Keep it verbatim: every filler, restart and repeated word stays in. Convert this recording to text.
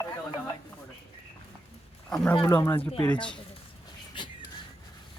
আমড়াগুলো আমরা আজকে পেরেছি।